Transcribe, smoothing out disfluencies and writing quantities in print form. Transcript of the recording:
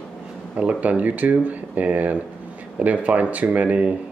I looked on YouTube and I didn't find too many.